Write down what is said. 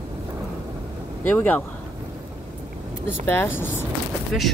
There we go. This bass is a fish.